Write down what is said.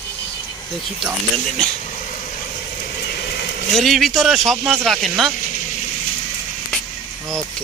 দেখি টান দেন দিন। এরই ভিতরে সব মাছ রাখেন না? ওকে।